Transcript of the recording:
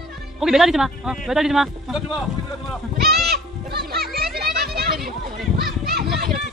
거기 매달리지 마. 어, 매달리지 마.